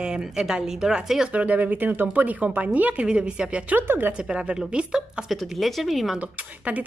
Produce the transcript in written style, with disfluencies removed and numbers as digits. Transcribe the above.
E da Lidl. Ragazzi, io spero di avervi tenuto un po' di compagnia, che il video vi sia piaciuto, grazie per averlo visto, aspetto di leggervi, vi mando tanti.